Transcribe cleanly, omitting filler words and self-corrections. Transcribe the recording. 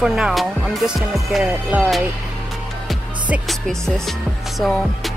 For now, I'm just gonna get like 6 pieces. So.